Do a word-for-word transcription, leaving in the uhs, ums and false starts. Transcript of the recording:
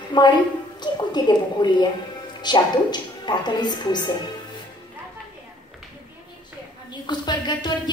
Mari chicoți de bucurie și atunci tatăl îi spuse: Amicul spărgător.